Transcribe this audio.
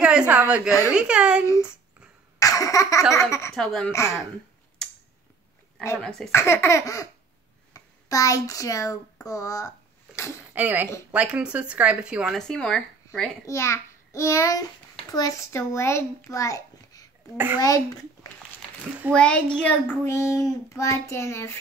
Guys have a good weekend. Tell them, I don't know, say something. Bye, Joker. Anyway, like and subscribe if you want to see more, right? Yeah, and press the red button, red your green button if